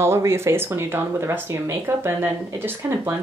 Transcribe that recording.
All over your face when you're done with the rest of your makeup, and then it just kind of blends.